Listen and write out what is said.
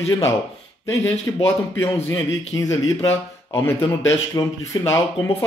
Original. Tem gente que bota um peãozinho ali, 15 ali, para aumentando 10 km de final, como eu falei.